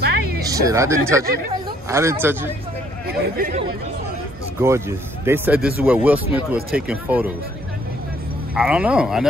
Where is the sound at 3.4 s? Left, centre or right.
Right.